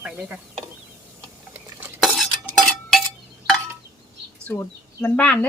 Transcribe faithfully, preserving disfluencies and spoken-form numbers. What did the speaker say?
ไปเลยจ้ะ สูตรมันบ้านเด้อ